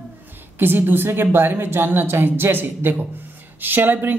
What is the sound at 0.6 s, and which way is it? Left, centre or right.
A woman's voice, right.